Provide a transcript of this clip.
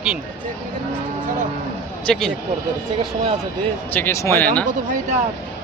In check in. চেকের সময় আছে। চেকের সময় নেয় না। কত ভাই এটা?